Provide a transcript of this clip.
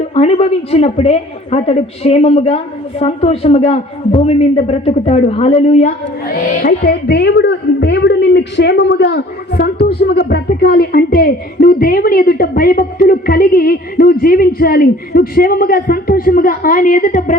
అనుభవించినప్పుడే అతడు క్షేమముగా సంతోషముగా భూమి మీద బ్రతుకుతాడు. హల్లెలూయా. అయితే దేవుడు నిన్ను క్షేమముగా సంతోషముగా బ్రతకాలి అంటే నువ్వు దేవుని ఎదుట భయభక్తులు కలిగి నువ్వు జీవించాలి. నువ్వు క్షేమముగా సంతోషముగా ఆయన ఎదుట.